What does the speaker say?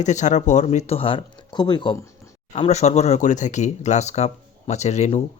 ছাড়ার পর মৃত্যুহার খুবই কম। আমরা সরবরাহ করে থাকি গ্লাস কাপ মাছের রেণু।